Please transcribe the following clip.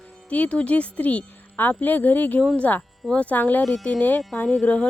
ती तुझी स्त्री आपले घरी घेऊन जा व चांगल्या रीतीने पाणिग्रहण.